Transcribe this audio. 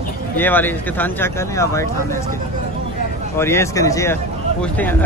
ये वाली, इसके थन चेक कर लें आप, वाइट थन है इसके, और ये इसके नीचे है। पूछते हैं।